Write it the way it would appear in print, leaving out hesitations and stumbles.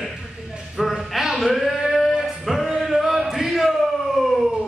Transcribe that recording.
For Alex Bernardino.